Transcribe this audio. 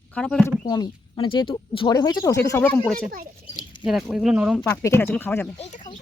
খারাপ হয়ে গেছে খুব কমই, মানে যেহেতু ঝড়ে হয়েছে তো সেহেতু সব রকম পড়েছে। যে দেখো এগুলো নরম পাক পেকে গেছে, এগুলো খাওয়া যাবে।